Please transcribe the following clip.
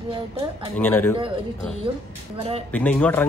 ഇങ്ങനെ ഒരു ടീയും. പിന്നെ ഇങ്ങോട്ട്.